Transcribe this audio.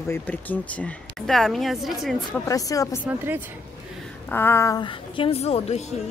Вы прикиньте. Да, меня зрительница попросила посмотреть Кензо духи.